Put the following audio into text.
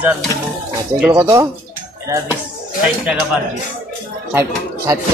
জাল দেবো। আচ্ছা, এগুলো কত? এটা 60 টাকা পার পিস। 60।